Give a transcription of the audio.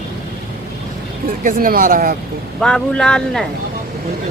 किसने मारा है आपको? बाबूलाल ने।